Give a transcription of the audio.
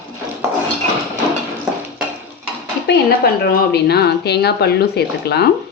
இப்போ என்ன பண்ணுறோம் அப்படின்னா தேங்காய் பல்லும் சேர்த்துக்கலாம்.